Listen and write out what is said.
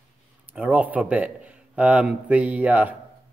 Are off a bit. The